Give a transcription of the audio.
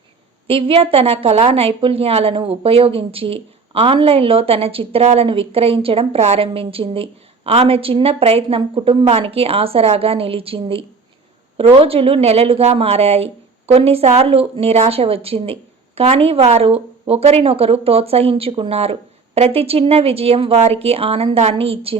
దివ్య తన కళా నైపుణ్యాలను ఉపయోగించి ఆన్లైన్లో తన చిత్రాలను విక్రయించడం ప్రారంభించింది. ఆమె చిన్న ప్రయత్నం కుటుంబానికి ఆసరాగా నిలిచింది. రోజులు నెలలుగా మారాయి. కొన్నిసార్లు నిరాశ వచ్చింది. కానీ వారు ఒకరినొకరు ప్రోత్సహించుకున్నారు. ప్రతి చిన్న విజయం వారికి ఆనందాన్ని ఇచ్చింది.